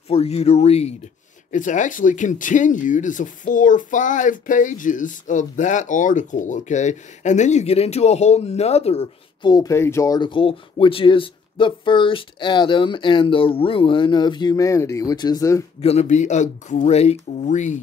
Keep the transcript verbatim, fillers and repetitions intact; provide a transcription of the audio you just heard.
for you to read. It's actually continued. It's a four or five pages of that article, okay? And then you get into a whole nother full-page article, which is The First Adam and the Ruin of Humanity, which is gonna be a great read.